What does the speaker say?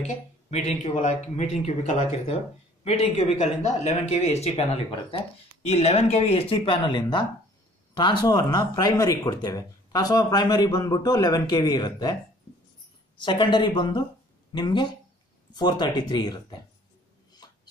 Metering cubical ಹಾಕಿರ್ತೇವೆ. Metering ಕ್ಯೂಬಿಕಲಿಂದ 11 kV HT ಪ್ಯಾನಲಿಗೆ ಬರುತ್ತೆ. ಈ 11 kV HT ಪ್ಯಾನಲಿಂದ ಟ್ರಾನ್ಸ್ಫಾರ್ಮರ್ನ ಪ್ರೈಮರಿ ಕೊಡ್ತೇವೆ. ಟ್ರಾನ್ಸ್ಫಾರ್ಮರ್ ಪ್ರೈಮರಿ ಬಂದ್ಬಿಟ್ಟು 11 kV ಇರುತ್ತೆ. ಸೆಕೆಂಡರಿ ಬಂದು ನಿಮಗೆ 433 ಇರುತ್ತೆ.